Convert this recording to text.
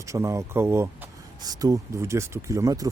Na około 120 km.